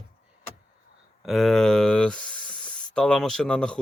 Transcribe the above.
Стала машина на